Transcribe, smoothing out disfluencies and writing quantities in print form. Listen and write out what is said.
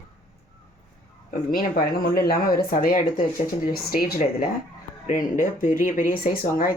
மீனை பாருங்கள், முள் இல்லாமல் வெறும் சதையாக எடுத்து வச்சாச்சு. இந்த ஸ்டேஜில் இதில் ரெண்டு பெரிய பெரிய சைஸ் வெங்காயம்.